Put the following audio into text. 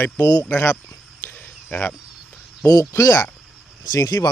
ปลูกนะครับ ปลูกเพื่อ สิ่งที่หวัง